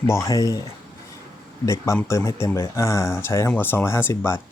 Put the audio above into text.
บอกให้ เด็กปั๊มเติมให้เต็มเลย ใช้ทั้งหมด 250 บาท